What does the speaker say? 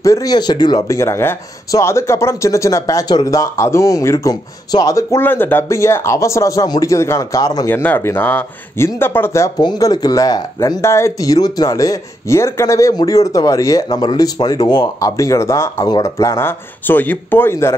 பெரிய ஷெட்யூல் அப்படிங்கிறாங்க. ஸோ அதுக்கப்புறம் சின்ன சின்ன பேட்ச் ஒர்க் தான் அதுவும் இருக்கும். ஸோ அதுக்குள்ளே இந்த டப்பிங்கை அவசர அவசரமாக முடிக்கிறதுக்கான காரணம் என்ன அப்படின்னா, இந்த படத்தை பொங்கலுக்கு இல்லை 2024 ஏற்கனவே முடிவெடுத்தவாரியே நம்ம ரிலீஸ் பண்ணிடுவோம் அப்படிங்கிறது தான் அவங்களோட பிளானா. ஸோ இப்போ இந்த